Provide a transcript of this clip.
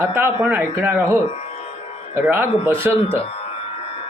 आता आपण ऐकणार आहोत राग बसंत.